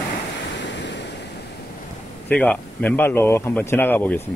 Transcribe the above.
제가 맨발로 한번 지나가 보겠습니다.